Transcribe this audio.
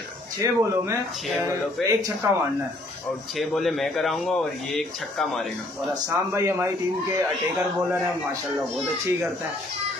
6 बॉलों में 6 बॉलों पे एक छक्का मारना है और 6 बॉलें मैं कराऊंगा और ये एक छक्का मारेगा। और अस्साम भाई हमारी टीम के अटैकर बॉलर हैं, माशाल्लाह बहुत अच्छी करते हैं।